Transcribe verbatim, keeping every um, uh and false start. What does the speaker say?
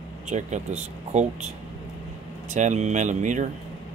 Check out this Colt ten millimeter.